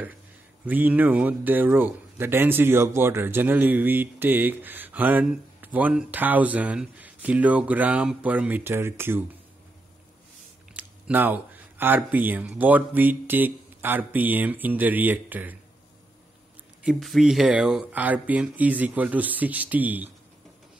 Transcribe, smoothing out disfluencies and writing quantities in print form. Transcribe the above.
We know the rho, the density of water. Generally we take 1000 kilogram per meter cube. Now RPM, what we take RPM in the reactor? If we have RPM is equal to 60.